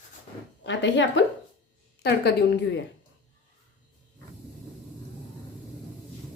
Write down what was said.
आता हे आपण तडका देऊन घेऊया.